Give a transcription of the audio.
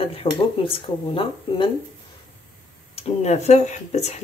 هاد الحبوب متكونه من النافع، حبه.